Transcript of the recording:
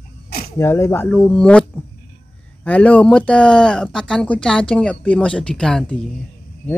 Ya iwak lumut. Halo lumut, pakanku cacing ya piye mosok diganti.